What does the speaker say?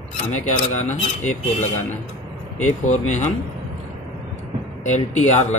हमें क्या लगाना है, A4 लगाना है। A4 में हम LTR।